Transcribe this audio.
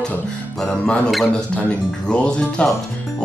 But a man of understanding draws it out.